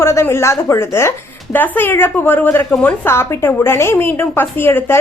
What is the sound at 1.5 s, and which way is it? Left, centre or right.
A woman's voice, left.